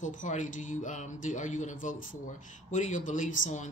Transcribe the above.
Party are you going to vote for? What are your beliefs on